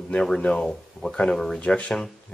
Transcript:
Never know what kind of a rejection.